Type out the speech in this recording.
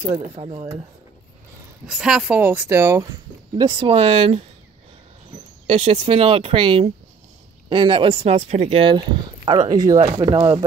Let me find the lid. It's half full still. This one is just vanilla cream, and that one smells pretty good. I don't usually like vanilla, but